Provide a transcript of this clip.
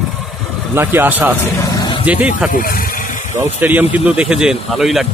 নাকি আশা আছে, যেটাই থাকুক গলফ স্টেডিয়াম কিন্তু দেখে যেন, ভালোই লাগবে।